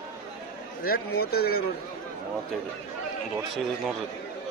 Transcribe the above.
Rate 35 ಹೇಳಿ ನೋಡ್ರಿ. 35. ದೊಡ್ಡ ಸೈಜ್ ಐತೆ ನೋಡ್ರಿ ಇದು.